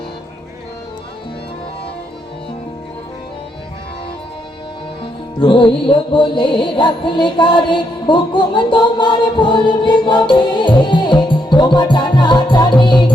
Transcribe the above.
রইল বলে রাখলে কারে, হুকুম তোমার বলবে কবে? তোমার টানা টানি।